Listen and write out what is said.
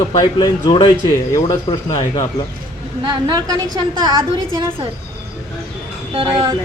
Pipeline जोडायचे एवढाच प्रश्न आहे का आपला? नळ कनेक्शन तर अधुरीच आहे ना सर. तर.